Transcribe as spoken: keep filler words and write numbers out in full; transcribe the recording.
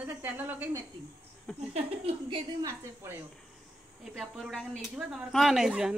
ତେଲ ଲଗେଇ ମେଥିବି ଲଗେଇଦେବି, ମାସେ ପଳେଇବ। ଏଇ ପେପର ଗୁଡାକ ନେଇଯିବ ତମର। ହଁ, ନେଇଯିବା।